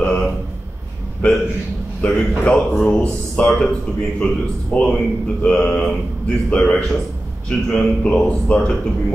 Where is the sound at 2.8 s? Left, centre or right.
Centre.